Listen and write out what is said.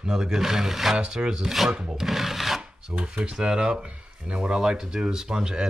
Another good thing with plaster is it's workable. So we'll fix that up. And then what I like to do is sponge the